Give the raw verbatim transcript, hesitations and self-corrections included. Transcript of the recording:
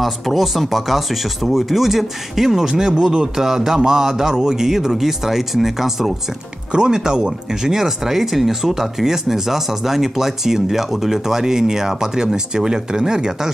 спросом, пока существуют люди. Им нужны будут дома, дороги и другие строительные конструкции. Кроме того, инженеры-строители несут ответственность за создание плотин для удовлетворения потребностей в электроэнергии, а также